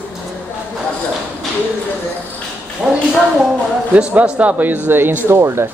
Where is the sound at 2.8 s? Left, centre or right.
Centre.